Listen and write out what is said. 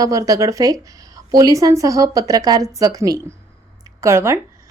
वर दगडफेक, पोलिसांसह पत्रकार जखमी. कळवण.